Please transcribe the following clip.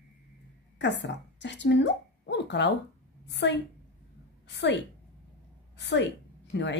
كسره تحت منه ونقراو صي صي صي. نعيد.